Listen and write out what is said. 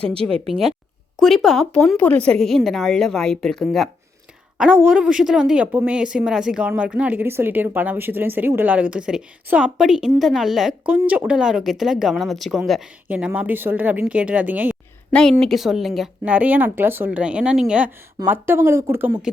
செஞ்சு வைப்பீங்க. குறிப்பாக பொன் பொருள் சேர்க்கைக்கு இந்த நாளில் வாய்ப்பு இருக்குங்க. ஆனால் ஒரு விஷயத்தில் வந்து எப்போவுமே சிம்மராசி கவனமாக இருக்கணும்னு அடிக்கடி சொல்லிகிட்டே இருப்பேன். பண விஷயத்துலையும் சரி, உடல் ஆரோக்கியத்துலையும் சரி. ஸோ அப்படி இந்த நாளில் கொஞ்சம் உடல் ஆரோக்கியத்தில் கவனம் வச்சுக்கோங்க. என்னம்மா அப்படி சொல்கிற அப்படின்னு கேட்டுறாதீங்க. நான் இன்றைக்கி சொல்லுங்க, நிறைய நாட்களாக சொல்கிறேன். ஏன்னா நீங்கள் மற்றவங்களுக்கு கொடுக்க முக்கிய.